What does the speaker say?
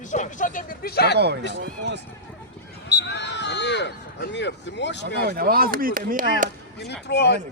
Спокойно. Амир, Амир, ты можешь мяч? Спокойно, возьмите мяч. И не трогать.